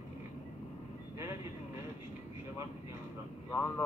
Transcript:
Neler yedin, neler içtin, bir şey var mıydı yanında? Yanında.